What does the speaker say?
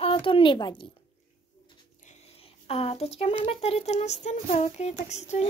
Ale to nevadí. A teďka máme tady tenhle ten velký, tak si to